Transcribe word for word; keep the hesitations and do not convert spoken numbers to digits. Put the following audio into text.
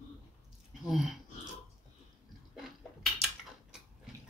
Mm.